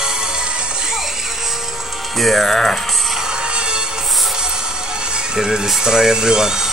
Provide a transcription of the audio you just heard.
Yeah. Gonna destroy everyone.